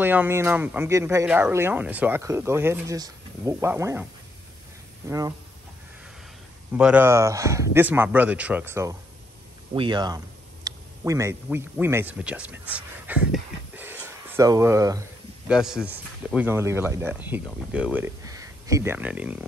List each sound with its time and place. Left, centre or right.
0.0 s speech: centre
6.7 s speech: centre